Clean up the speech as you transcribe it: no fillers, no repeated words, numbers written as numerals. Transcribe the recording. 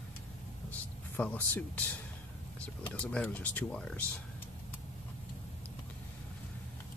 Just follow suit, because it really doesn't matter, it's just two wires.